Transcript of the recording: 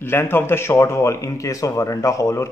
Length of the short wall in case of veranda hall or